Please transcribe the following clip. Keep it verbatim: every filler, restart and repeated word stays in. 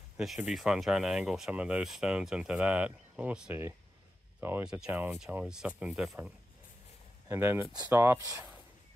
This should be fun trying to angle some of those stones into that. We'll see. It's always a challenge, always something different. And then it stops.